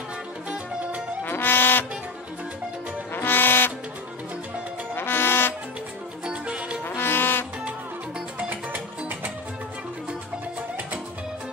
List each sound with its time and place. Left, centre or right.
0.5 s music: right
1.2 s music: left
3.1 s music: left
4.9 s music: left
6.2 s music: right
6.8 s music: left
8.4 s music: right